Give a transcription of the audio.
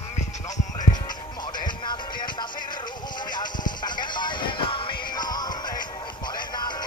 Mi nombre, morenas, prietas y rubias, para que bailen a mi nombre, morenas.